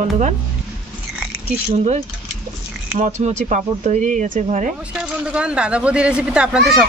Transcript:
বন্ধুগণ, কি সুন্দর মচমচি পাঁপড় তৈরি হয়ে গেছে ঘরে। নমস্কার বন্ধুগণ, দাদা বৌদি রেসিপিতে আপনাদের সকল।